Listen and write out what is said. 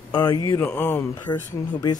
Are you the person who basically